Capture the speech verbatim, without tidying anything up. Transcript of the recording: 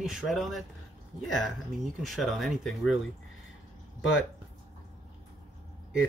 You shred on it? Yeah, I mean, you can shred on anything really, but